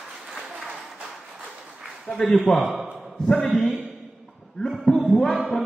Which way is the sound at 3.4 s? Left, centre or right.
Centre.